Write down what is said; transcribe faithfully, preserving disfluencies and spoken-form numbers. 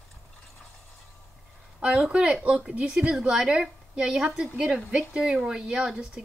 Alright, look what I look. Do you see this glider? Yeah, you have to get a victory royale just to.